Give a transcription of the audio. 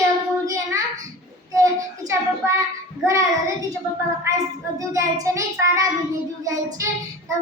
एक मुलगी आहे ना, ते तिच्या पप्पा घरात आले, तिच्या पप्पाला काय देऊ द्यायचे नाही, चारा बी नाही देऊ द्यायचे. तर.